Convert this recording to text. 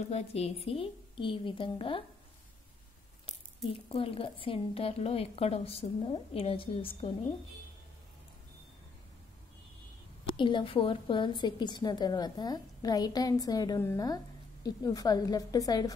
చేసి ఈ విధంగా ఈక్వల్గా సెంటర్లో ఎక్కడ వస్తుందో ఇలా చూసుకొని ఇలా 4 పర్ల్స్ ఎక్కించిన తర్వాత right hand side ఉన్న లెఫ్ట్ సైడ్.